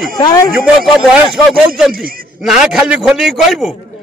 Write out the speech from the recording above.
ଯୁବକ ବୟସ୍କ କହୁଛନ୍ତି ନା, ଖାଲି ଖୋଲିକି କହିବୁ।